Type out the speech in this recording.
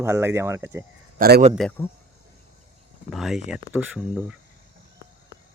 ভালো লাগছে আমার কাছে। তার একবার দেখো ভাই, এত সুন্দর।